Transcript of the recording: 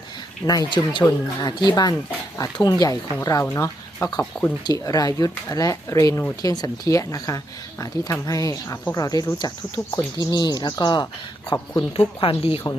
ในชุมชนที่บ้านทุ่งใหญ่ของเราเนาะก็ขอบคุณจิรายุทธและเรนูเที่ยงสันเทียนะคะที่ทำให้พวกเราได้รู้จักทุกๆ คนที่นี่ แล้วก็ขอบคุณทุกความดีของ